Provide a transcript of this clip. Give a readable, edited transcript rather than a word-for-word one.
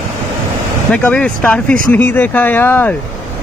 मैं कभी स्टारफिश नहीं देखा यार।